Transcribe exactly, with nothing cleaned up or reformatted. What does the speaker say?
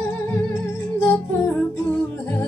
The purple.